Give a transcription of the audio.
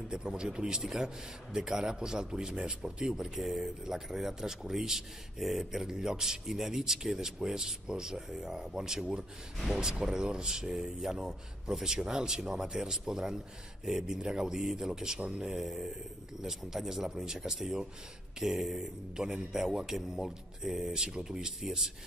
De promoció turística de cara, pues, al turisme esportiu, perquè la carrera transcorreix per llocs inèdits que després, pues, a bon segur, molts corredors, ja no professionals, sinó amateurs, podran vindre a gaudir de lo que són les muntanyes de la província de Castelló, que donen peu a que molts cicloturistes.